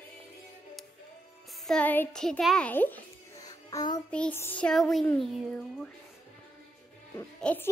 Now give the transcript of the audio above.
So today I'll be showing you, if